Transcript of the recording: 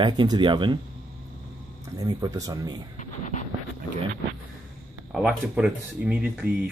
Back into the oven. Let me put this on me. Okay. I like to put it immediately.